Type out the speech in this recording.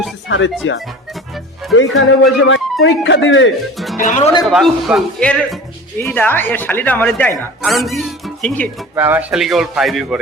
স্যারের চেয়ার, এইখানে বসে ভাই পরীক্ষা দিবে। আমার অনেক দুঃখ। এর এইটা এর শালিটা আমার দেয় না, কারণ কি সিংকি। আমার শালি কেবল ফাইভই পড়ে।